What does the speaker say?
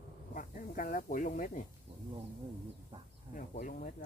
ปักให้เหมือนกันแล้วปุ๋ยลงเม็ดนี่ ฝนลงก็อยู่ตากข้าว เนี่ยปุ๋ยลงเม็ดแล้ว